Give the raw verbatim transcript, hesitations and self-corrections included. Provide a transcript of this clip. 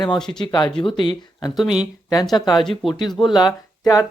मावशीची काळजी होती आणि तुम्ही त्यांच्या काळजीपोटीच बोलला, त्यात.